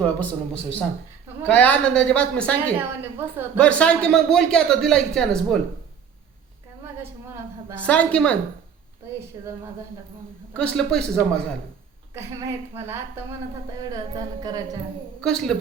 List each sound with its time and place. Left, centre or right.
0.0 s a man's voice: centre
2.7 s a woman's voice: centre
3.6 s a man's voice: centre
7.9 s a man's voice: centre
9.4 s a woman's voice: centre
10.5 s a man's voice: centre
12.1 s a woman's voice: centre
15.2 s a man's voice: centre